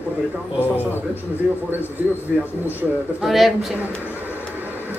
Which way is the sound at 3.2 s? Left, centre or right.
Centre.